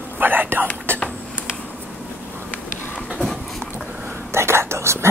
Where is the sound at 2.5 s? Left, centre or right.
Centre.